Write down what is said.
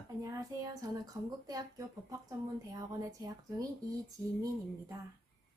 안녕하세요. 저는 건국대학교 법학전문대학원에 재학 중인 이지민입니다.